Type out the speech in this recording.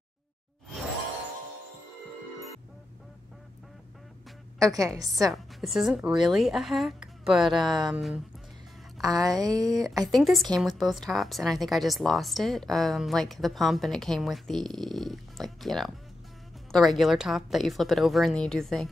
Okay, so this isn't really a hack, but I think this came with both tops, and I think I just lost it, like the pump, and it came with the, like, you know, the regular top that you flip it over and then you do the thing.